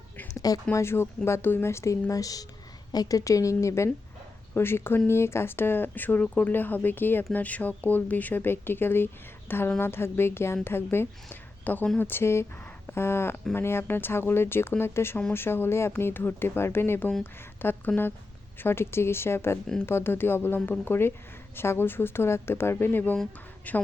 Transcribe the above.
1 মাস হোক বা 2 মাস 3 মাস একটা ট্রেনিং নেবেন। প্রশিক্ষণ নিয়ে কাজটা শুরু করলে হবে কি, আপনার সকল বিষয় প্র্যাকটিক্যালি ধারণা থাকবে, জ্ঞান থাকবে। তখন হচ্ছে মানে আপনার ছাগলের যে কোনো একটা সমস্যা হলে আপনি ধরতে পারবেন এবং তৎক্ষণাৎ সঠিক চিকিৎসা পদ্ধতি অবলম্বন করে ছাগল সুস্থ রাখতে পারবেন এবং।